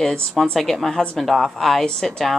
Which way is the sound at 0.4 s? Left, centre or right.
Centre.